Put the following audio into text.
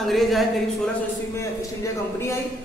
अंग्रेज आए, करीब 1600 ईस्वी में east India company आई।